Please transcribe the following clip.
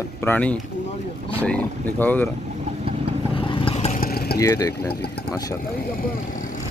पुरानी। सही है, दिखाओ ज़रा। ये देख लें जी, माशाल्लाह।